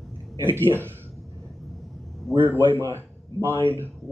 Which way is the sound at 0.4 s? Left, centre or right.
Right.